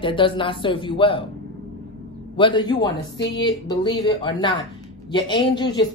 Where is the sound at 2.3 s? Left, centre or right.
Centre.